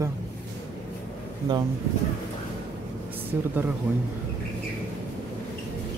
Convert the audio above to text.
Да. Сыр дорогой.